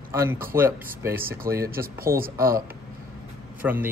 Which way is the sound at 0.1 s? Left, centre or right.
Centre.